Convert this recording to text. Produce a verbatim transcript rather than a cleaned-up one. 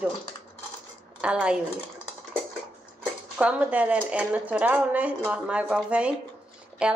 A lá, Yuli. Como dela é natural, né? Normal, igual vem. Ela